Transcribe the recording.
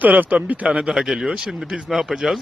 Taraftan bir tane daha geliyor. Şimdi biz ne yapacağız?